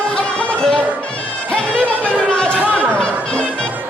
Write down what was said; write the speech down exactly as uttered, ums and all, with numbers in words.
พันพระนครแห่งนี้มันเป็นเวลาช้านาน